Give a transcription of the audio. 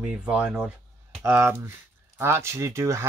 Vinyl. I actually do